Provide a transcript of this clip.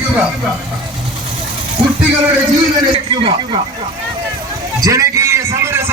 കുട്ടികളുടെ ജീവൻ ജനകീയ സമര.